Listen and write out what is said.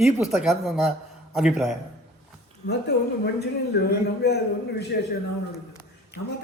ಈ ಪುಸ್ತಕ ಅಂತ ನನ್ನ ಅಭಿಪ್ರಾಯ. ಮತ್ತು ಒಂದು ಮಂಜಿನಲ್ಲಿ ನಮಗೆ ಒಂದು ವಿಶೇಷ ನಾವು ನೋಡಿದ್ದು ನಮ್ಮ.